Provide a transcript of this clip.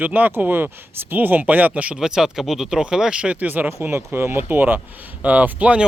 Однаковою. З плугом, понятно, що 20-ка буде трохи легше йти за рахунок мотора. В плані